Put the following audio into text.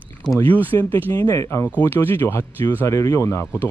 この優先的にね、公共事業を発注されるようなこと。